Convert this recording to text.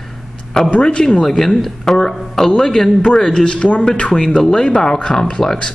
A bridging ligand, or a ligand bridge, is formed between the labile complex